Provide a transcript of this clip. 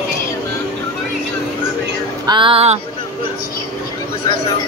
Ah.